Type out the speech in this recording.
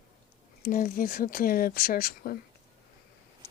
Ledwie co tyle przeszłem.